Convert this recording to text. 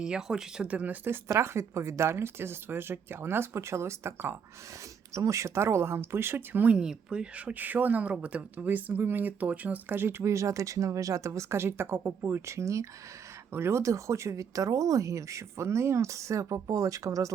Я хочу сюди внести страх відповідальності за своє життя. У нас почалось така. Тому що тарологам пишуть, мені пишуть, що нам робити. Ви мені точно скажіть, виїжджати чи не виїжджати, ви скажіть, так окупують чи ні. Люди хочуть від тарологів, щоб вони їм все по полочкам.